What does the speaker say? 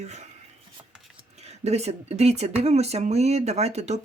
Дивіться, дивимося ми, давайте до.